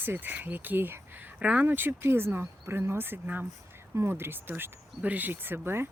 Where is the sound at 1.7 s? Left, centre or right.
Right.